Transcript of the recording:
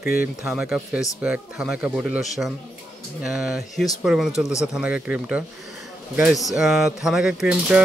Cream, thanaka face pack, thanaka body lotion, huge পরিমাণে চলতেছে thanaka ক্রিমটা। Guys, thanaka ক্রিমটা।